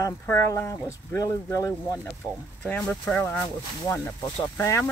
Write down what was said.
Prayer line was really, really wonderful. Family prayer line was wonderful. So family.